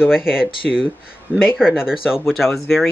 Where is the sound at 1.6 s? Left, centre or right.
Centre.